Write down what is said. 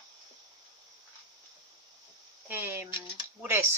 grueso.